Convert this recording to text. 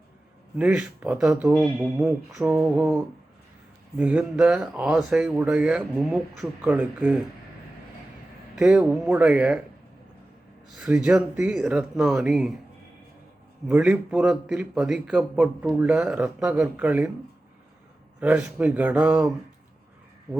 நிஷ்பததோ முமுக்ஷோஹோ மிகுந்த ஆசை உடைய முமுக்ஷுக்களுக்கு, தே உம்முடைய, ஸ்ருஜந்தி ரத்னானி வெளிப்புறத்தில் பதிக்கப்பட்டுள்ள ரத்னகற்களின் ரஷ்மிகணாம்.